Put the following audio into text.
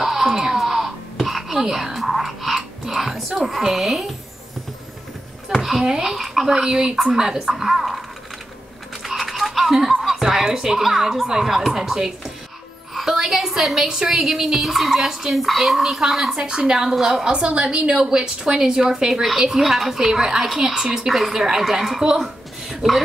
Come here. Yeah. Yeah, it's okay. It's okay. How about you eat some medicine? Sorry, I was shaking him. I just like how his head shakes. But like I said, make sure you give me name suggestions in the comment section down below. Also, let me know which twin is your favorite if you have a favorite. I can't choose because they're identical. Literally.